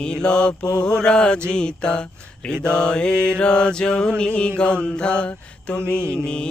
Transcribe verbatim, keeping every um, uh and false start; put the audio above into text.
নীল পরাজিতা, হৃদয়ে রজনীগন্ধা তুমি।